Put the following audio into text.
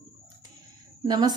नमस्कार.